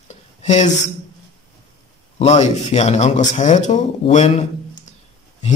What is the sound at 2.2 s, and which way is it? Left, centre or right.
A man's voice, left.